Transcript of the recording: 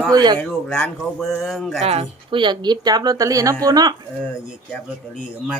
ผู้อยาก ให้ลูกหลานเขาเบิ่งก็ ค่ะ สิ ผู้อยากหยิบจับลอตเตอรี่เนาะปู่เนาะ เออหยิบจับลอตเตอรี่ก็มั